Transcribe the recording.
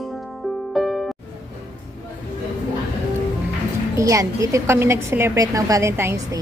Ayan, dito kami nag-celebrate ng Valentine's Day.